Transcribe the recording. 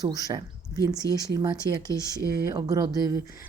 Suszę. Więc jeśli macie jakieś ogrody